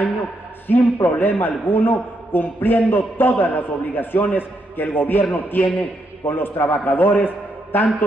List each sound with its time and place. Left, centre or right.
0.7 s a man's voice: left